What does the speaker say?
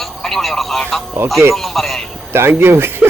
അടിപൊളിയാ പ്രസാദേട്ടാ. Okay. അതിലൊന്നും പറയാനില്ല. Thank you.